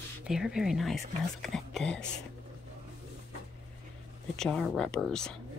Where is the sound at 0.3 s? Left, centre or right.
Centre.